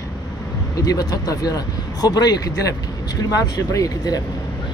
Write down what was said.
ديما تحطها في راسك. خو بريك الدرابكي، شكون ما عرفش بريك الدرابكي؟